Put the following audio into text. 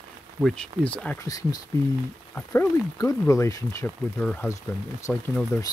which is actually seems to be a fairly good relationship with her husband. It's like, you know, they're